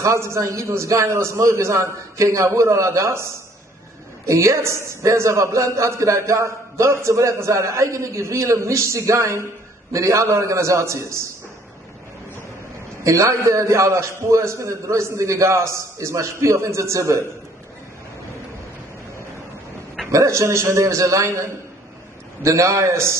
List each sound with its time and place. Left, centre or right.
0.0 s a man's voice: right
4.3 s a man's voice: right
13.0 s a man's voice: right
20.1 s a man's voice: right